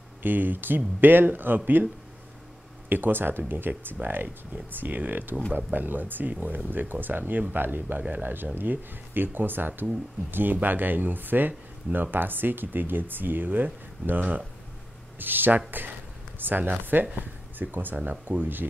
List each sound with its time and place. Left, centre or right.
0.2 s speech: right
2.9 s speech: right